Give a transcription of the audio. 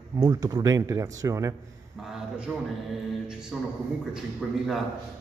Molto prudente reazione. Ma ha ragione, ci sono comunque 5.000.